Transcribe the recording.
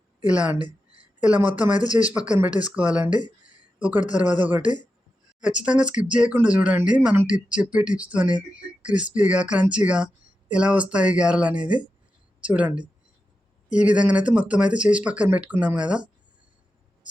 ఇలా అండి. ఇలా మొత్తం అయితే చేసి పక్కన పెట్టేసుకోవాలండి. ఒకటి తర్వాత ఒకటి. ఖచ్చితంగా స్కిప్ చేయకుండా చూడండి. మనం చెప్పే టిప్స్తోని క్రిస్పీగా క్రంచీగా ఎలా వస్తాయి గారెలు అనేది చూడండి. ఈ విధంగానైతే మొత్తం అయితే చేసి పక్కన పెట్టుకున్నాం కదా.